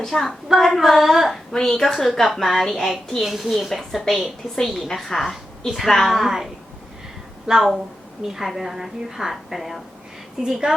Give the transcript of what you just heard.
ช่อง เบิร์นเวอร์ วันนี้ก็คือกลับมา React TNT เป็น stage ที่ 4 นะคะ อีกครั้ง ใช่เรามีใครไปแล้วนะที่ผ่านไปแล้ว จริงๆก็